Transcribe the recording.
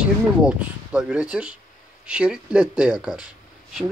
20 volt da üretir. Şerit led de yakar. Şimdi